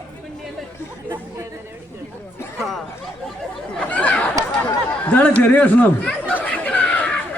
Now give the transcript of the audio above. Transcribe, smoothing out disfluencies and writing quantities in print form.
ഇതാണ് ചെറിയ കഷ്ണം.